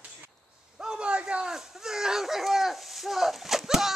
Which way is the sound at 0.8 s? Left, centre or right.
Centre.